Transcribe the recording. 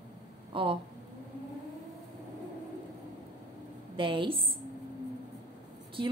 Ó, 10